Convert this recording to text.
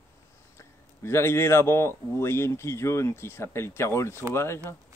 Vous arrivez là-bas, vous voyez une petite jaune qui s'appelle Carole Sauvage.